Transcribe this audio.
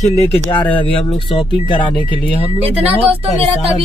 लेके जा रहे हैं अभी हम लोग शॉपिंग कराने के लिए। हम लोग इतना दोस्तों मेरा।